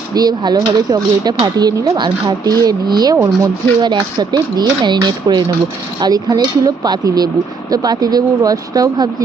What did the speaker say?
দিয়ে ভালোভাবে টক দইটা ফাটিয়ে নিলাম। আর ফাটিয়ে নিয়ে ওর মধ্যে এবার একসাথে দিয়ে ম্যারিনেট করে নেবো। আর এখানে ছিল পাতিলেবু, তো পাতিলেবুর রসটাও ভাবছি।